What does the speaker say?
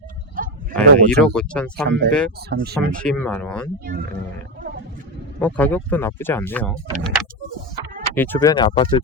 아니, 1억 5,330만 원. 예. 뭐 가격도 나쁘지 않네요. 이 주변에 아파트.